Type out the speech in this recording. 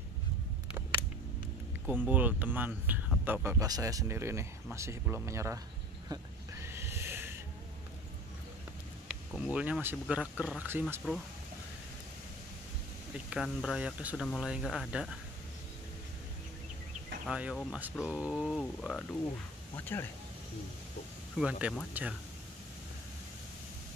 Kumbul teman atau kakak saya sendiri nih masih belum menyerah. Kumbulnya masih bergerak-gerak sih Mas Bro. Ikan berayaknya sudah mulai nggak ada. Ayo Mas Bro. Aduh, mocel ya? Guante mocel.